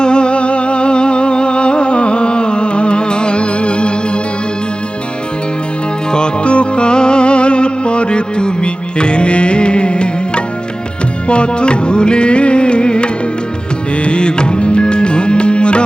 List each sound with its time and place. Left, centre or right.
0.0 s music: left
6.1 s music: left
6.4 s music: left